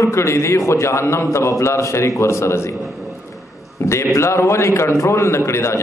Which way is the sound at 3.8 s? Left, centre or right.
Left.